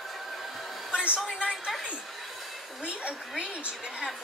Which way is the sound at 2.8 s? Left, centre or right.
Right.